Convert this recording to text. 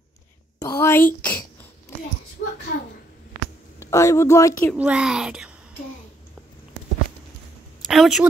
Bike. Yes, what color? I would like it red. Okay. How much will